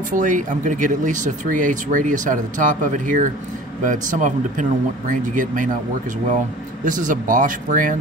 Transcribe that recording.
Hopefully, I'm going to get at least a 3/8 radius out of the top of it here, but some of them, depending on what brand you get, may not work as well. This is a Bosch brand.